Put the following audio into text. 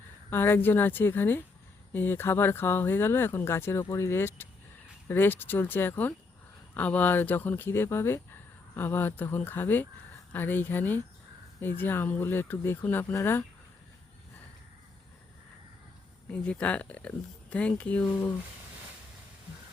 আর একজন আছে এখানে, খাবার খাওয়া হয়ে গেল, এখন গাছের ওপরই রেস্ট রেস্ট চলছে এখন। আবার যখন খিদে পাবে আবার তখন খাবে। আর এইখানে এই যে আমগুলো একটু দেখুন আপনারা, এই যে thank you.